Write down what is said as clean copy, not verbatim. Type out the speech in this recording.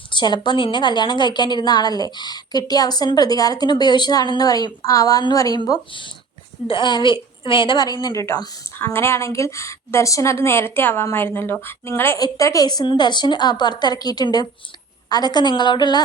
ചിലപ്പോൾ നിന്നെ കല്യാണം കഴിക്കാനിരുന്ന ആളല്ലേ, കിട്ടിയ അവസരം പ്രതികാരത്തിന് ഉപയോഗിച്ചതാണെന്ന് പറയും ആവാമെന്ന് പറയുമ്പോൾ വേദ പറയുന്നുണ്ട് കേട്ടോ, അങ്ങനെയാണെങ്കിൽ ദർശൻ അത് നേരത്തെ ആവാമായിരുന്നല്ലോ. നിങ്ങളെ എത്ര കേസിൽ നിന്ന് ദർശൻ പുറത്തിറക്കിയിട്ടുണ്ട്, അതൊക്കെ നിങ്ങളോടുള്ള.